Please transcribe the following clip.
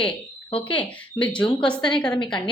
Okay, మీరు జూమ్కి వస్తేనే కదా మీకు అన్ని.